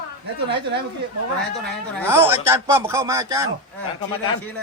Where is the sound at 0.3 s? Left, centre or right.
Right.